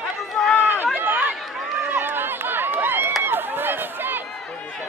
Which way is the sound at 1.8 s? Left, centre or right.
Right.